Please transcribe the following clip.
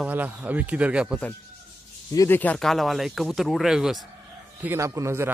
वाला अभी किधर गया पता नहीं। ये देख यार काला वाला एक कबूतर उड़ रहा है बस, ठीक है ना, आपको नजर।